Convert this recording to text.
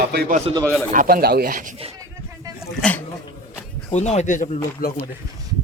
आपण असेल तर बघायला लागेल. आपण जाऊया. कोण माहिती आहे ब्लॉग मध्ये.